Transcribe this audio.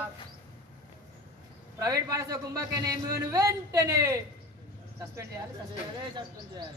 Private పాఠశాల కుంభకైన ఎంఈఓను వెంటనే suspend చేయాలి, సస్పెండ్ చేయాలి.